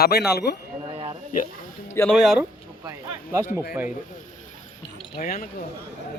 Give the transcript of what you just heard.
54 86 last 35.